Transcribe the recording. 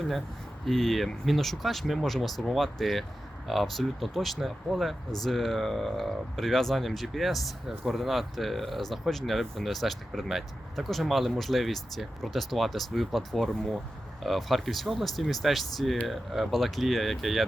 І міношукач ми можемо сформувати абсолютно точне поле з прив'язанням GPS координат знаходження вибухонебезпечних предметів. Також ми мали можливість протестувати свою платформу в Харківській області, в містечці Балаклія, яке є.